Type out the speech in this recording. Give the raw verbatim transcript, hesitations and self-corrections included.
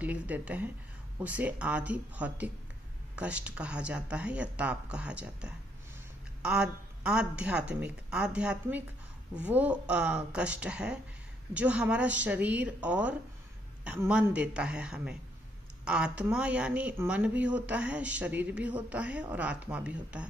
तकलीफ देते हैं, उसे आधि भौतिक कष्ट कहा जाता है या ताप कहा जाता है। आध्यात्मिक आध्यात्मिक वो आ, कष्ट है जो हमारा शरीर और मन देता है हमें। आत्मा यानी मन भी होता है, शरीर भी होता है और आत्मा भी होता है।